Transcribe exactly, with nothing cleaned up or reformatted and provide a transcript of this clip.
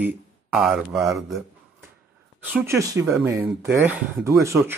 Harvard. Successivamente due sociologi